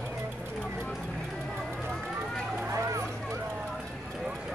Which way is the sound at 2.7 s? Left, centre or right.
Right.